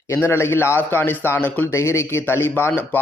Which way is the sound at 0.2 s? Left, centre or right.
Left.